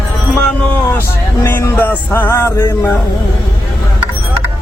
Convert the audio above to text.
মানুষ নিন্দা সারে না।